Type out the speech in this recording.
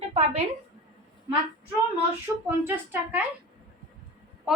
পাবেন মাত্র 950 টাকায়।